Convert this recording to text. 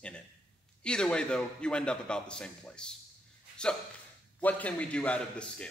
in it. Either way, though, you end up about the same place. So, what can we do out of this scale?